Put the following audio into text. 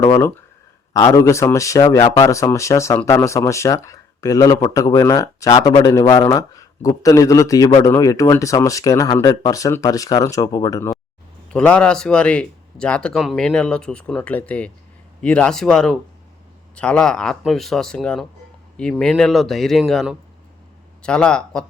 గొడవలు, ఆరోగ్య సమస్య, వ్యాపార సమస్య, సంతాన సమస్య, పిల్లలు పుట్టకపోయినా చేతబడి నివారణ, గుప్త నిధులు తీయబడును. ఎటువంటి సమస్యకైనా 100% పరిష్కారం చూపబడును. తులారాశి వారి జాతకం మే నెలలో చూసుకున్నట్లయితే ఈ రాశివారు చాలా ఆత్మవిశ్వాసంగాను, ఈ మే నెలలో ధైర్యంగాను, చాలా కొత్త.